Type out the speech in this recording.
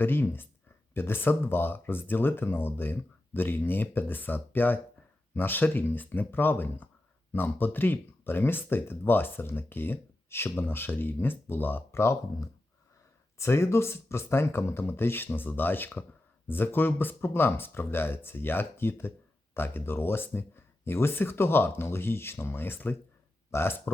Рівність. 52 розділити на 1 дорівнює 55. Наша рівність неправильна. Нам потрібно перемістити два сірники, щоб наша рівність була правильною. Це є досить простенька математична задачка, з якою без проблем справляються як діти, так і дорослі, і усі, хто гарно логічно мислить, без